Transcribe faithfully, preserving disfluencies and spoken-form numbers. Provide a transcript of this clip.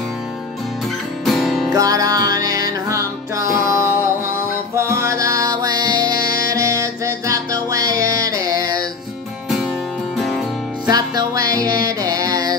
Got on and humped all for the way it is. Is that the way it is? Is that the way it is?